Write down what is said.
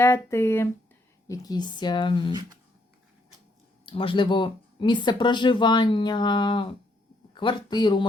Якісь, можливо, місце проживання, квартиру.